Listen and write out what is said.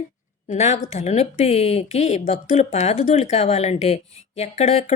నాకు తలనొప్పికి భక్తుల పాదధూళి కావాలంటే ఎక్కడెక్కడ.